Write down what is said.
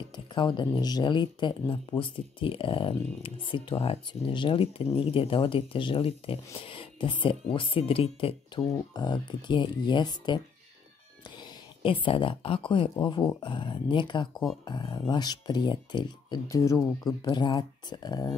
Kao da ne želite napustiti situaciju, ne želite nigdje da odete, želite da se usidrite tu gdje jeste. E sada, ako je ovo nekako vaš prijatelj, drug, brat,